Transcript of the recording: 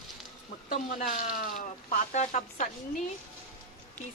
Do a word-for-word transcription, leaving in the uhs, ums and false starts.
మొత్తం మన పాత టబ్స్ అన్నీ.